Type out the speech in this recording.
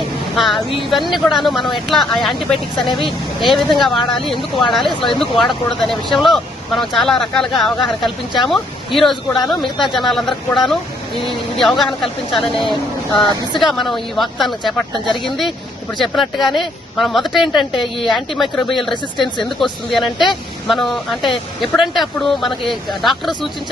ఇవన్నీ కూడాను మనం ఎట్లా ఆ యాంటీబయాటిక్స్ అనేవి ఏ విధంగా వాడాలి, ఎందుకు వాడాలి, అసలు ఎందుకు వాడకూడదు అనే విషయంలో మనం చాలా రకాలుగా అవగాహన కల్పించాము. ఈ రోజు కూడాను మిగతా జనాలందరికీ కూడాను ఇది అవగాహన కల్పించాలనే దిశగా మనం ఈ వాక్థాన్ చేపట్టడం జరిగింది. ఇప్పుడు చెప్పినట్టుగానే మనం మొదట ఏంటంటే ఈ యాంటీమైక్రోబియల్ రెసిస్టెన్స్ ఎందుకు వస్తుంది అని అంటే, మనం అంటే ఎప్పుడంటే అప్పుడు మనకి డాక్టర్ సూచించిన.